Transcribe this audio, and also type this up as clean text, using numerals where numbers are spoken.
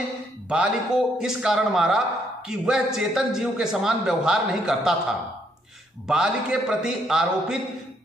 बाली को इस कारण मारा कि वह चेतन जीव के समान व्यवहार नहीं करता था। बाली के प्रति आरोपित।